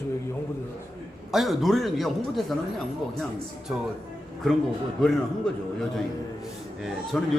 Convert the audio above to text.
여기 홍보대사. 아니요, 노래는 그냥 홍보대사는 그냥 뭐 그냥 저 그런 거고 노래는 한 거죠, 여전히. 예, 저는.